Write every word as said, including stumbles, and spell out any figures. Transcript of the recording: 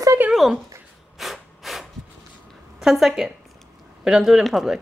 Second rule. ten seconds. But don't do it in public.